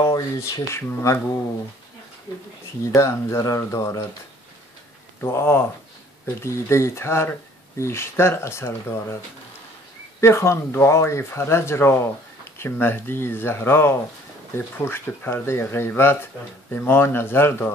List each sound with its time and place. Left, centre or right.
0.0 s speech: left
3.0 s speech: left
5.2 s speech: left
10.2 s speech: left